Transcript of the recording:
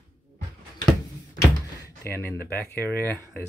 Down in the back area, there's